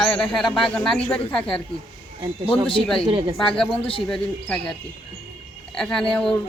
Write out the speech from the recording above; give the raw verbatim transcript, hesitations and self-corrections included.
হেরা বাঘ নানি বাড়ি থাকে আর কি, বন্ধু বাড়ি, বাঘা বন্ধু বাড়ি থাকে আর কি। এখানে ওর।